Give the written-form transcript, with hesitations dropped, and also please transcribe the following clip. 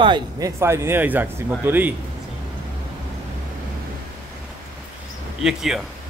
Fire, né? Fire, né, Isaac? Esse motor aí? Sim. E aqui, ó.